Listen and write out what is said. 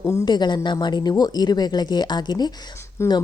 ಉಂಡೆಗಳನ್ನು ಮಾಡಿ ನೀವು ಇರುವೆಗಳಿಗೆ ಹಾಗೆಯೇ.